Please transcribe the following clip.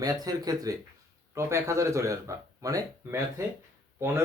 ম্যাথের ক্ষেত্রে টপ 1000-এ চলে আসবা, মানে ম্যাথে 15।